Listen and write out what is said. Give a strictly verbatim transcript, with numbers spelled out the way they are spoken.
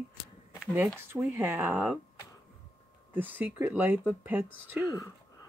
Next we have The Secret Life of Pets two.